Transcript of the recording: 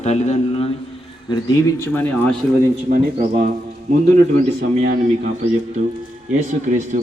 తల్లిదండ్రులని మీరు దీవించమని, ఆశీర్వదించమని ప్రభా ముందున్నటువంటి సమయాన్ని మీకు అప్పచెప్తూ యేసుక్రీస్తు.